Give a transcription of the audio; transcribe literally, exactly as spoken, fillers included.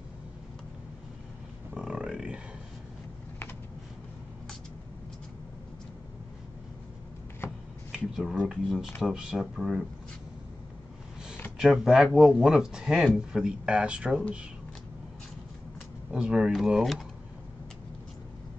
Alrighty. Keep the rookies and stuff separate. Jeff Bagwell, one of ten for the Astros. That's very low.